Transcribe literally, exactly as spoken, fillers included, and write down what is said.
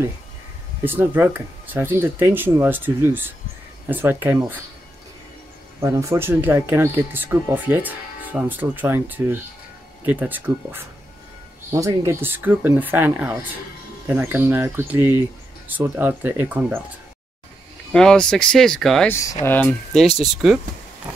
It's not broken, so I think the tension was too loose. That's why it came off. But unfortunately I cannot get the scoop off yet, so I'm still trying to get that scoop off. Once I can get the scoop and the fan out, then I can uh, quickly sort out the aircon belt. Well, success, guys. Um, there's the scoop.